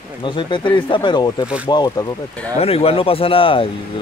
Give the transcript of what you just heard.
No soy petrista, pero voy a votar por Petro. Bueno, igual no pasa nada.